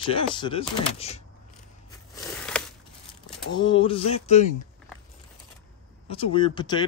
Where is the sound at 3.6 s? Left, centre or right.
Centre.